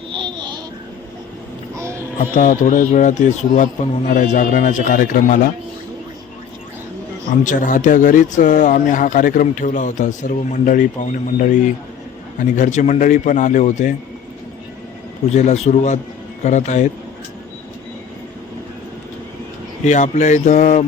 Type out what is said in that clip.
आता थोड्याच वेळात हे सुरुवात पण होणार आहे जागरणाच्या कार्यक्रमाला. आमच्या राहत्या घरीच आम्ही हा कार्यक्रम ठेवला होता. सर्व मंडळी, पाहुणे मंडळी आणि घरचे मंडळी पण आले होते. पूजेला सुरुवात करत आहेत. हे आपल्या इथं.